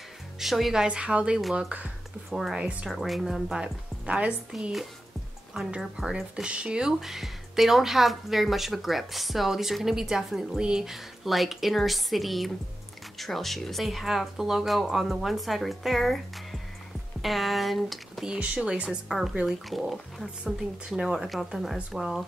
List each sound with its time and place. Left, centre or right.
0.4 s speech: centre
0.8 s a woman's voice: right
2.3 s a woman's voice: centre
3.5 s a woman's voice: centre
10.6 s a woman's voice: centre
10.9 s speech: centre
17.2 s speech: centre
18.4 s a woman's voice: right
18.9 s speech: centre
20.4 s a woman's voice: centre